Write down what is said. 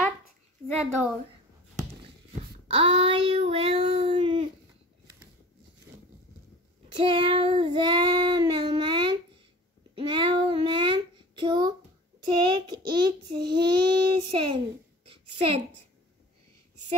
The door. I will tell the mailman to take it, he said.